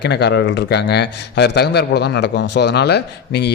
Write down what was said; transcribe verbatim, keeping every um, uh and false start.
லக்கினக்காரர்கள் இருக்காங்க. அதற்கு தகுந்தாற் போல தான் நடக்கும். ஸோ அதனால் நீங்கள்.